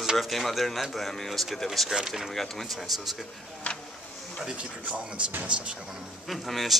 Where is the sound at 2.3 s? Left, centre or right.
Centre.